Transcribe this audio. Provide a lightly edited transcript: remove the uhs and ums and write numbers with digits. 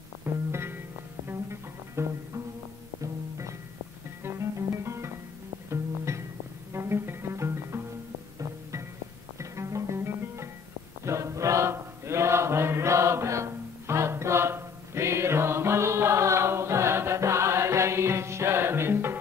جفرة يا هالرابع حطت في رام الله وغابت علي الشمس.